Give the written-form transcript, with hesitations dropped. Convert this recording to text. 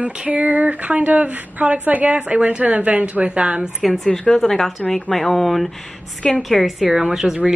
Care kind of products, I guess. I went to an event with SkinCeuticals and I got to make my own skincare serum, which was really,